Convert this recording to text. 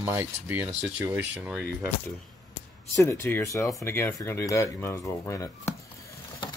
Might be in a situation where you have to send it to yourself. And again, if you're going to do that, you might as well rent it.